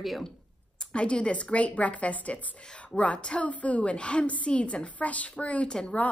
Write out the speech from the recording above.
I do this great breakfast. It's raw tofu and hemp seeds and fresh fruit and raw